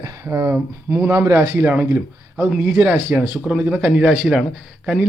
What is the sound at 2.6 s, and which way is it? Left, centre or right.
A man's voice, right.